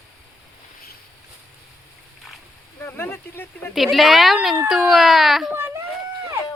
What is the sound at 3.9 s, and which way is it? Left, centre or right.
Speech, centre.